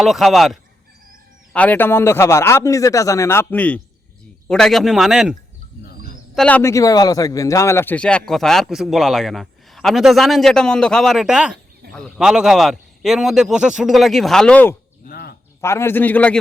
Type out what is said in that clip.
ভালো খাবার আর এটা মন্দ খাবার, আপনি যেটা জানেন আপনি ওটা কি আপনি মানেন? তাহলে আপনি কীভাবে ভালো থাকবেন? ঝামেলা শেষে এক কথা, আর কিছু বলা লাগে না। আপনি তো জানেন যে এটা মন্দ খাবার, এটা ভালো খাবার। এর মধ্যে প্রসেস ফুডগুলো কি ভালো? ফার্মের জিনিসগুলো কি?